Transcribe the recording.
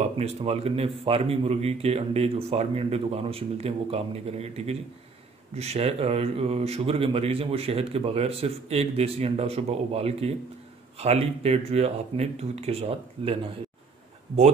आपने इस्तेमाल करने। फार्मी मुर्गी के अंडे, जो फार्मी अंडे दुकानों से मिलते हैं, वो काम नहीं करेंगे, ठीक है जी। जो शुगर के मरीज़ हैं वो शहद के बग़ैर सिर्फ एक देसी अंडा सुबह उबाल के खाली पेट जो है आपने दूध के साथ लेना है। बहुत।